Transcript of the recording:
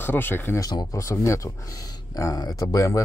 Хорошая, конечно, вопросов нету. Это BMW.